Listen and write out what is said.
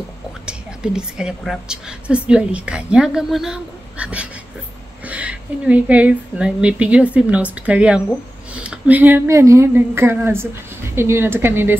Kokote appendix ikaja kurupture. Sasa sijui alikanyaga mwanangu appendix. Anyway guys, na nimepigiwa simu na hospitali yangu, ameniambia niende nikalazwe. Anyway, nataka niende.